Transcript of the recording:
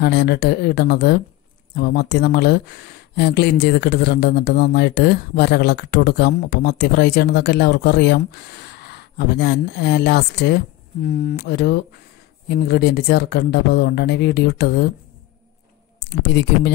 ആണ് ഞാൻ ഇടണത്. അപ്പോൾ മത്തി നമ്മൾ ക്ലീൻ ചെയ്തൊക്കെ എടുത്തിട്ടുണ്ട്. എന്നിട്ട് നന്നായിട്ട് വരകളൊക്കെ ഇട്ട് കൊടുക്കാം. അപ്പോൾ മത്തി ഫ്രൈ ചെയ്യണതൊക്കെ എല്ലാവർക്കും അറിയാം. അപ്പോൾ ഞാൻ ലാസ്റ്റ് ഒരു ഇൻഗ്രീഡിയൻറ്റ് ചേർക്കുന്നുണ്ട്. അപ്പോൾ അതുകൊണ്ടാണ് ഈ വീഡിയോ ഇട്ടത്. അപ്പോൾ ഇതിക്കുമ്പോൾ.